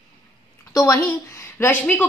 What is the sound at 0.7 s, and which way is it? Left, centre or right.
Speech, left.